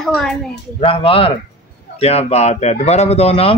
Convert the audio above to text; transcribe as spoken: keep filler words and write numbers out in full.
राहवार, क्या बात है। दोबारा बताओ नाम।